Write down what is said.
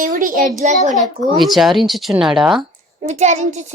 దేవుడి ఎడ్ల కొరకు విచారించుచున్నాడా? విచారించు.